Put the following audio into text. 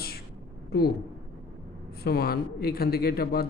2 সমান, এখান থেকে এটা বাদ।